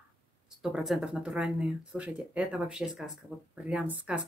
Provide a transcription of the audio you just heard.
100% натуральные. Слушайте, это вообще сказка. Вот прям сказка.